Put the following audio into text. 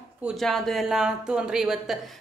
ಪೂಜಾ ಅದು ಎಲ್ಲ ಆಯ್ತು. ಅಂದರೆ ಇವತ್ತು.